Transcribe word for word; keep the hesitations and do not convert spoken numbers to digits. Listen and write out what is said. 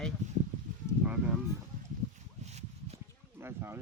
เอาแบบนั้น ได้สาว.